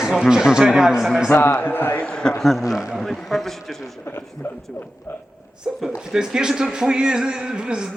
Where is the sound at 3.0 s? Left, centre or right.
Centre.